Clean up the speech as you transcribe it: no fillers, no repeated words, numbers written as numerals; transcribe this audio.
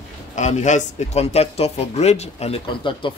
It has a contactor for grid and a contactor.